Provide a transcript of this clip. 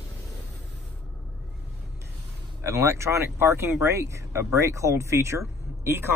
An electronic parking brake, a brake hold feature,